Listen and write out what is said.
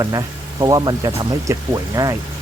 นะ เพราะว่ามันจะทำให้เจ็บป่วยง่าย